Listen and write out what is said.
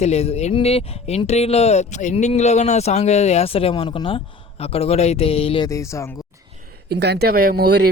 లేదు. ఎంట్రీలో ఎండింగ్లో కూడా సాంగ్ వేస్తారేమో అనుకున్నా, అక్కడ కూడా అయితే వేయలేదు ఈ సాంగ్. ఇంకా అంతే భయ్యా మూవీ.